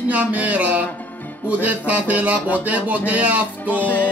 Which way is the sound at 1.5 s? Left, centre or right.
Right.